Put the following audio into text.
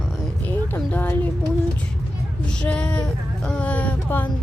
І там далі будуть вже панди.